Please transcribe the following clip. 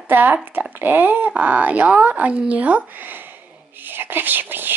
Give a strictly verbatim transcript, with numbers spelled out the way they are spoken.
Tak, takhle, ano, ano. Takhle přiblížím.